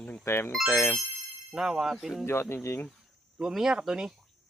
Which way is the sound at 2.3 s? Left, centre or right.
Left.